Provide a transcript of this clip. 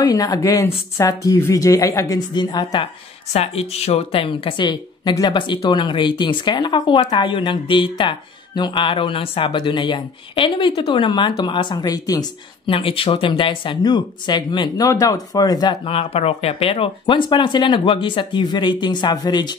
Na against sa TVJ ay against din ata sa It's Showtime kasi naglabas ito ng ratings. Kaya nakakuha tayo ng data nung araw ng Sabado na yan. Anyway, totoo naman, tumaas ang ratings ng It's Showtime dahil sa new segment. No doubt for that, mga kaparokya. Pero once pa lang sila nagwagi sa TV ratings average.